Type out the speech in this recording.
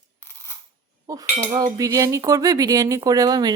উফ বাবা, ও বিরিয়ানি করবে, বিরিয়ানি করে আবার।